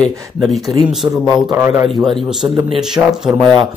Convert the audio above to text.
नबी करीम सल्लल्लाहु तआला अलैहि वसल्लम ने इरशाद फरमाया।